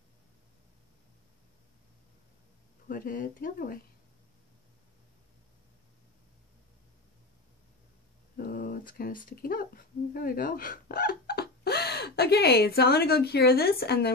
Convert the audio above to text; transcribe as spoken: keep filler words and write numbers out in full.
Put it the other way. So it's kind of sticking up. There we go. Okay, so I'm gonna go cure this and then